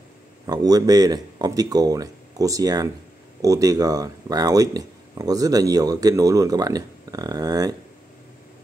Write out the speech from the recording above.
Hoặc USB này, optical này, coaxial, OTG và AUX này, nó có rất là nhiều cái kết nối luôn các bạn nhé. Đấy.